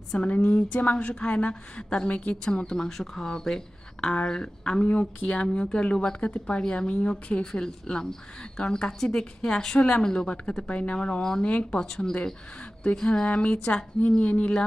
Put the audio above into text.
মানে নিজে মাংস খায় না, তার মেয়েকে ইচ্ছা মতো মাংস খাওয়াবে। আর আমিও কি আর লোভ আটকাতে পারি? আমিও খেয়ে ফেললাম, কারণ কাচ্চি দেখে আসলে আমি লোভ আটকাতে পারি না, আমার অনেক পছন্দের। তো এখানে আমি চাটনি নিয়ে নিলাম।